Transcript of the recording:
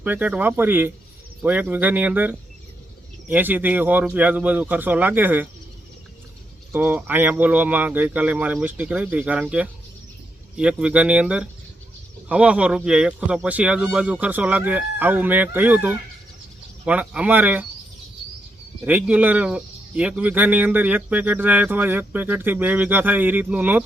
Packet વાપરીએ તો એક વીઘાની અંદર 80થી 100 રૂપિયા આજુબાજુ ખર્ચો લાગે છે. તો અહીંયા બોલવામાં ગઈકાલે મારે મિસ્ટેક રહી હતી, કારણ કે એક વીઘાની અંદર 125 રૂપિયા, એક તો પછી આજુબાજુ ખર્ચો લાગે આવું મેં કહ્યું હતું. પણ અમારે રેગ્યુલર એક વીઘાની અંદર એક પેકેટ જાય અથવા એક પેકેટથી 2 વીઘા થાય એ રીતનું નહોતું.